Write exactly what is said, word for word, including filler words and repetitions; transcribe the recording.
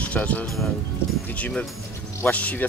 Szczerze, że widzimy właściwie.